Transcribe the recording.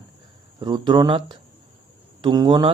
Rudranath, Tungnath.